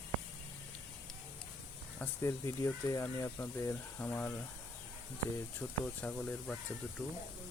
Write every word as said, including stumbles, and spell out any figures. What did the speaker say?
আজকের ভিডিওতে আমি আপনাদের আমার যে ছোট ছাগলের বাচ্চা দুটো।